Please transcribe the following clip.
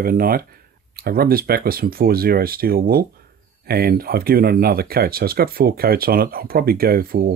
Overnight. I rubbed this back with some 4-0 steel wool, and I've given it another coat. So it's got 4 coats on it. I'll probably go for